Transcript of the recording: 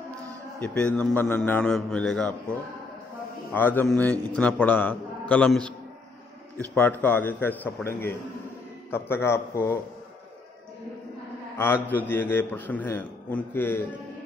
ये page number 99 पे मिलेगा आपको। आज हमने इतना पढ़ा, कल हम इस पाठ का आगे का हिस्सा पढ़ेंगे। तब तक आपको आज जो दिए गए प्रश्न हैं उनके।